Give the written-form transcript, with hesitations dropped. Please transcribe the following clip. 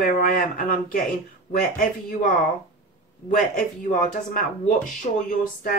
Where I am, and I'm getting wherever you are, wherever you are, doesn't matter what shore you're standing.